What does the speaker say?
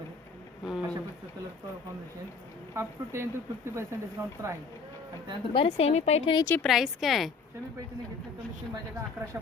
अशा प्रकारचं colour combination, up to 10 to 50% discount तर आहे. आणि त्यानंतर बरं, सेमी पैठणीची प्राईस काय आहे? सेमी पैठणी घेतलं कमीत कमी माझ्याकडे 1100.